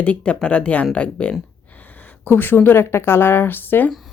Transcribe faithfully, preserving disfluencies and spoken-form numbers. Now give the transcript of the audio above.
এদিকটা আপনারা ধ্যান রাখবেন। খুব সুন্দর একটা কালার আসছে।